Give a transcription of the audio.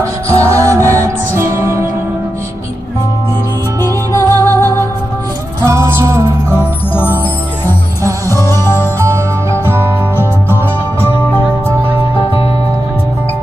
하나쯤 있는 그림이나 더 좋은 것도 같아.